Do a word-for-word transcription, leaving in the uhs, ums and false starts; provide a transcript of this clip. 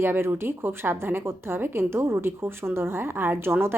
যাবে রুটি, খুব সাবধানে করতে হবে, কিন্তু রুটি খুব সুন্দর হয়। আর জনতা।